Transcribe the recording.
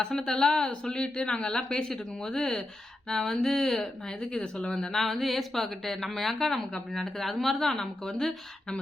வசனத்தெல்லாம் சொல்லிட்டு நாங்கள் எல்லாம் பேசிகிட்டு இருக்கும்போது நான் எதுக்கு இதை சொல்ல வந்தேன், நான் வந்து ஏசுப்பா கிட்ட நம்ம ஏன்க்கா நமக்கு அப்படி நடக்குது, அது மாதிரி தான் நமக்கு வந்து நம்ம.